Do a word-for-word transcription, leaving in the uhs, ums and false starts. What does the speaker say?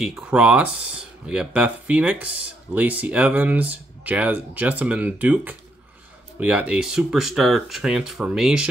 Cross. We got Beth Phoenix, Lacey Evans, Jazz, Jessamyn Duke. We got a Superstar Transformation.